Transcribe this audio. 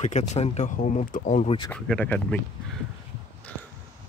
Cricket Centre, home of the Aldridge Cricket Academy.